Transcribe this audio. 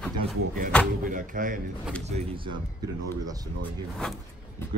He does walk out a little bit okay, and you can see he's a bit annoyed with us annoying him.